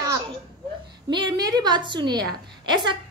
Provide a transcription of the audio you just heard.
आप मेरी बात सुनिए आप, ऐसा।